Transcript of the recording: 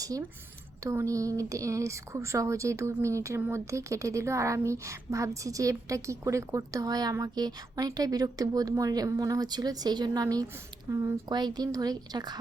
তো উনি খুব সহজেই 2 মিনিটের মধ্যেই কেটে দিল। আর আমি ভাবছি যে এটা কী করে করতে হয়, আমাকে অনেকটাই বিরক্তিবোধ মনে মনে হচ্ছিলো। সেই জন্য আমি কয়েকদিন ধরে এটা।